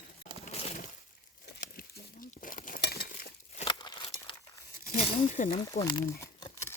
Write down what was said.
เห็ดมันขึ้นน้ำกลนมัน